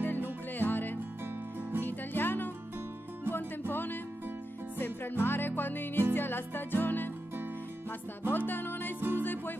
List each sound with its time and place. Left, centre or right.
0.6 s music: left
8.3 s music: left